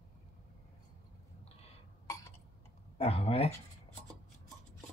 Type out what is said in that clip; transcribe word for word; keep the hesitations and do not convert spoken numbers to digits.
اهو.